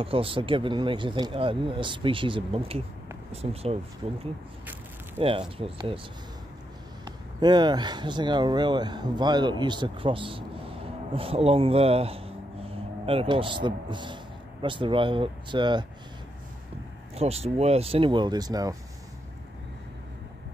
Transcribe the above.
Of course, a gibbon makes you think, oh, isn't it a species of monkey? Some sort of monkey? Yeah, I suppose it is. Yeah, I think our railway viaduct used to cross along there, and of course the rest of the viaduct across to where Cineworld is now.